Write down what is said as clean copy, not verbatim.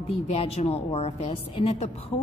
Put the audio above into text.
The vaginal orifice, and at the